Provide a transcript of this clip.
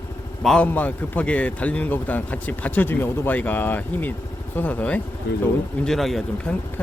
마음만 급하게 달리는 것보다는 같이 받쳐주면 오토바이가 힘이 솟아서 그죠. 더 운전하기가 좀.